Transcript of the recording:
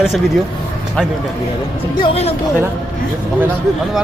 Sa video? Ay, hindi. Hindi, okay lang po. Okay lang. Okay lang. Ano?